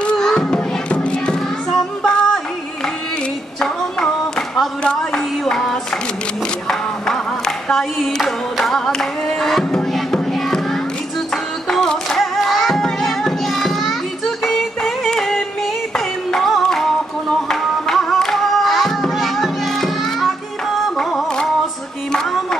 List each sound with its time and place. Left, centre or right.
0.0 s music: centre
3.6 s a sound: centre
6.7 s music: centre